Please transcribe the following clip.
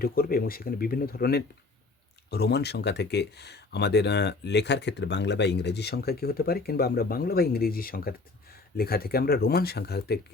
করবে এবং সেখানে বিভিন্ন ধরনের রোমান সংখ্যা থেকে আমাদের লেখার ক্ষেত্রে বাংলা বা ইংরেজি সংখ্যা কী হতে পারে, কিংবা আমরা বাংলা বা ইংরেজি সংখ্যা লেখা থেকে আমরা রোমান সংখ্যাতে।